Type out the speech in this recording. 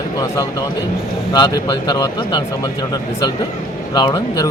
కొనసాగుతూ ఉంది. రాత్రి 10 తర్వాత దానికి సంబంధించినటువంటి రిజల్ట్ రావడం జరుగుతుంది.